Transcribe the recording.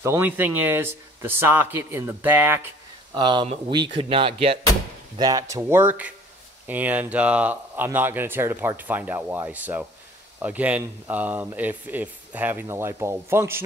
The only thing is the socket in the back, we could not get that to work, and I'm not going to tear it apart to find out why. So again, if having the light bulb